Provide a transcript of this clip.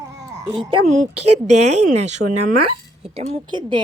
এইটা মুখে দেয় না সোনামা, এটা মুখে দেয়।